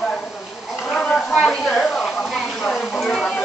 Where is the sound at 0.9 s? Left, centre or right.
Centre.